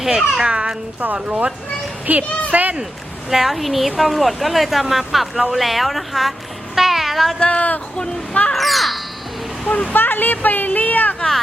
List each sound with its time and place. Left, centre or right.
0.0 s a child's voice: centre
0.4 s a child's voice: right
1.0 s speech: right
3.2 s speech: centre
6.7 s a sound: centre
7.3 s speech: left
8.5 s speech: centre
9.9 s speech: left
10.7 s a sound: left